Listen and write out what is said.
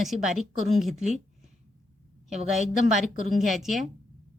अशी बारीक करून घेतली. हे बघा, एकदम बारीक करून घ्यायची आहे.